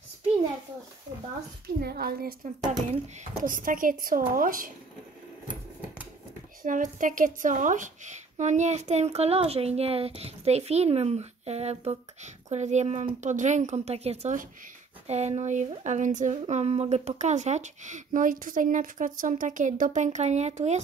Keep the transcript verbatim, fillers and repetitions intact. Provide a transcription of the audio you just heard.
Spinner to jest chyba, spinner, ale nie jestem pewien. To jest takie coś. Jest nawet takie coś. No nie w tym kolorze i nie z tej firmy, bo akurat ja mam pod ręką takie coś. No i, a więc wam mogę pokazać. No i tutaj na przykład są takie do pękania, tu jest.